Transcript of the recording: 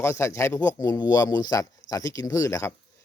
ก็ใช้เป็นพวกมูลวัวมูลสัตว์สัตว์ที่กินพืชแหละครับ